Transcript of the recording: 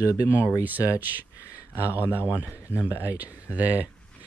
Do a bit more research on that one, number 8 there.